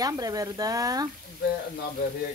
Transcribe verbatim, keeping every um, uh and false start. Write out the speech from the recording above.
Hambre, ¿verdad? No, pero.